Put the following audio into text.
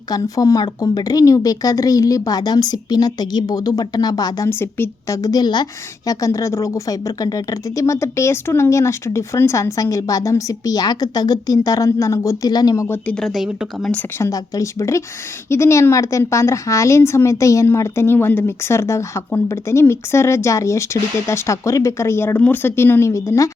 Confirm ಮಾಡ್ಕೊಂಬಿಡ್ರಿ. ನೀವು ಬೇಕಾದರೆ ಇಲ್ಲಿ ಬಾದಾಮ್ ಸಿಪ್ಪಿನ ತೆಗಿಬೋದು, ಬಟ್ ನಾ ಬಾದಾಮ್ ಸಿಪ್ಪಿ ತೆಗ್ದಿಲ್ಲ, ಯಾಕಂದ್ರೆ ಅದ್ರೊಳಗೂ ಫೈಬರ್ ಕಂಟೆಂಟ್ ಇರ್ತೈತಿ ಮತ್ತು ಟೇಸ್ಟು ನನಗೇನು ಅಷ್ಟು ಡಿಫ್ರೆನ್ಸ್ ಅನ್ಸಂಗಿಲ್ಲ. ಬಾದಾಮ್ ಸಿಪ್ಪಿ ಯಾಕೆ ತೆಗೆದು ತಿಂತಾರಂತ ನನಗೆ ಗೊತ್ತಿಲ್ಲ, ನಿಮಗೆ ಗೊತ್ತಿದ್ರೆ ದಯವಿಟ್ಟು ಕಮೆಂಟ್ ಸೆಕ್ಷನ್ದಾಗ ತಿಳಿಸ್ಬಿಡ್ರಿ. ಇದನ್ನ ಏನು ಮಾಡ್ತೇನಪ್ಪ ಅಂದ್ರೆ ಹಾಲಿನ ಸಮೇತ ಏನು ಮಾಡ್ತೇನೆ, ಒಂದು ಮಿಕ್ಸರ್ದಾಗ ಹಾಕ್ಕೊಂಡು ಬಿಡ್ತೇನೆ. ಮಿಕ್ಸರ್ ಜಾರ್ ಎಷ್ಟು ಹಿಡಿತೈತೆ ಅಷ್ಟು ಹಾಕೋರಿ. ಬೇಕಾದ್ರೆ 2-3 ಸತಿನೂ ನೀವು ಇದನ್ನು.